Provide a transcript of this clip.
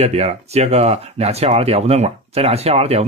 接别的，接个2000瓦的电无能管，这2000瓦的电。